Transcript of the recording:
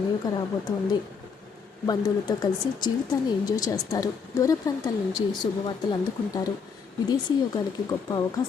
యోగ రాబోతోంది. బంధువులతో కలిసి జీవితాన్ని ఎంజాయ్ చేస్తారు. దూర ప్రాంతాల నుంచి శుభవార్తలు అందుకుంటారు. విదేశీ యోగానికి గొప్ప అవకాశం.